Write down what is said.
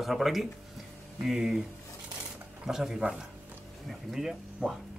Dejar por aquí y vas a firmarla. Una firmilla. Buah.